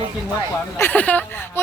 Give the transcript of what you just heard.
กินหัวขวาน